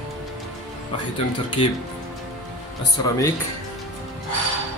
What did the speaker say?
راح يتم تركيب السيراميك.